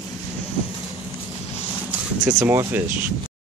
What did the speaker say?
Let's get some more fish.